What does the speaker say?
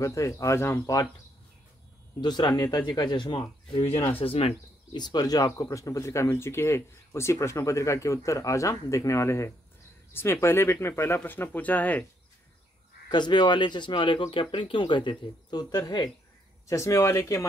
स्वागत है। आज हम पाठ दूसरा नेताजी का चश्मा रिवीजन असेसमेंट, इस पर जो आपको प्रश्न पत्रिका मिल चुकी है उसी प्रश्न पत्रिका के उत्तर आज हम देखने वाले हैं। इसमें पहले बिट में पहला प्रश्न पूछा है, कस्बे वाले चश्मे वाले को कैप्टन क्यों कहते थे? तो उत्तर है, चश्मे वाले के।